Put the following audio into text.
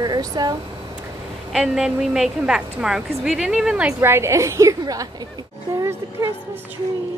Or so. And then we may come back tomorrow because we didn't even like ride any ride. There's the Christmas tree.